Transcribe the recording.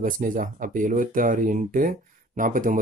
பர்சன்டேஜா? அப்போ 76 இன்ட்டு 49.